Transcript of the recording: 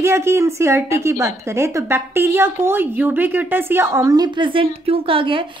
Bacteria की NCERT की बात करें तो बैक्टीरिया को यूबिक्विटस या ऑमनीप्रेजेंट क्यों कहा गया है?